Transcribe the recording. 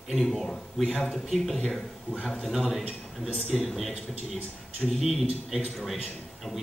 anymore. We have the people here who have the knowledge and the skill and the expertise to lead exploration, and we